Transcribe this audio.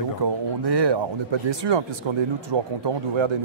Donc on n'est pas déçus, hein, puisqu'on est nous toujours contents d'ouvrir des